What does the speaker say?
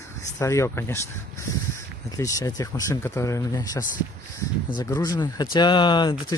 Старье, конечно. В отличие от тех машин, которые у меня сейчас загружены. Хотя